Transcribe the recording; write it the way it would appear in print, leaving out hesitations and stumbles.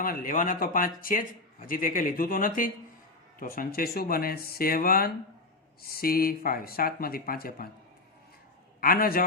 લેવાના તો પાંચ છે જ, હજી તે કંઈ લીધું તો નથી જ. તો સંચય શું બને? 7 C 5, સાતમાંથી પાંચે પાંચ. આનો જવાબ.